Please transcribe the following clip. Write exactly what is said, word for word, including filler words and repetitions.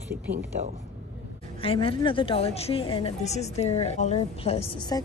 Pink though. I'm at another Dollar Tree and this is their dollar plus section.